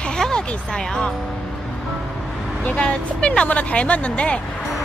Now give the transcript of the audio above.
다양하게 있어요. 얘가 측백나무랑 닮았는데.